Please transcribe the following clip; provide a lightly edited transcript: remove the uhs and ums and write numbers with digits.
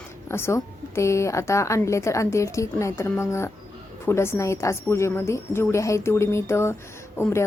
असो, ते आता आणले तर आणते ठीक, नाही तर मग फुलंच नाहीत आज पूजेमध्ये. जेवढी आहे तेवढी मी इथं उंबऱ्या.